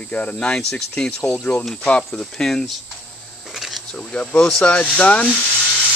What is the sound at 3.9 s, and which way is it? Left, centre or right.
Speech, centre.